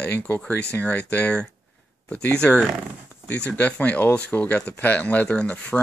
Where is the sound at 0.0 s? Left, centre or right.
Left.